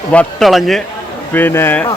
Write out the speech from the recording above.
വട്ടളഞ്ഞ് പിന്നെ.